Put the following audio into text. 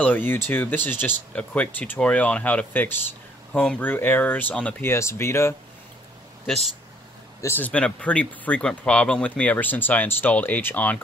Hello YouTube, this is just a quick tutorial on how to fix homebrew errors on the PS Vita. This has been a pretty frequent problem with me ever since I installed hEncore